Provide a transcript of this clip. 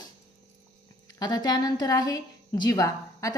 आता त्यानंतर आहे जीवा. आता.